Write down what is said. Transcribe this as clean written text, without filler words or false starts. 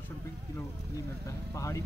रुपये किलो ये मिलता है पहाड़ी।